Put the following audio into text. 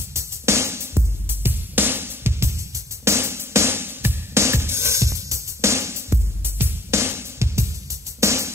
(no speech)